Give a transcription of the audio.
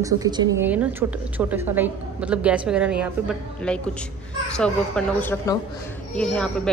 सो kitchen ही है ये ना, छोटा छोटा सा, लाइक मतलब गैस वगैरह नहीं यहाँ पे, बट लाइक कुछ सर्व वर्व करना, कुछ रखना हो, ये है यहाँ पे।